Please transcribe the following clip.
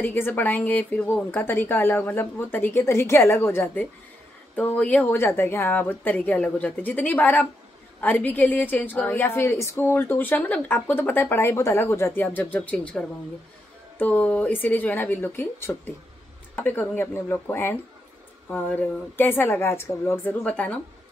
तरीके से पढ़ाएंगे, फिर वो उनका तरीका अलग, मतलब वो तरीके तरीके अलग हो जाते। तो ये हो जाता है कि हाँ, वो तरीके अलग हो जाते। जितनी बार आप अरबी के लिए चेंज करो या फिर स्कूल, ट्यूशन, मतलब आपको तो पता है पढ़ाई बहुत अलग हो जाती है आप जब जब चेंज करवाओगे। तो इसीलिए जो है ना अभी लोग की छुट्टी। यहाँ पे करूँगी अपने ब्लॉग को एंड। और कैसा लगा आज का ब्लॉग ज़रूर बताना।